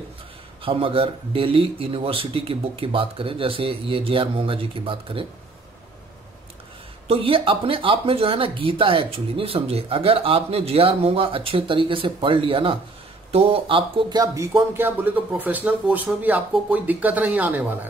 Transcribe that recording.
हम अगर दिल्ली यूनिवर्सिटी की बुक की बात करें, जैसे ये JR Monga जी की बात करें, तो ये अपने आप में जो है ना गीता है एक्चुअली, नहीं समझे। अगर आपने JR Monga अच्छे तरीके से पढ़ लिया ना, तो आपको क्या बीकॉम क्या बोले तो प्रोफेशनल कोर्स में भी आपको कोई दिक्कत नहीं आने वाला है।